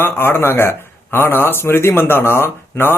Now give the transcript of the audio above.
ஆடினாங்க. ஆனா ஸ்மிருதி மந்தானா நான்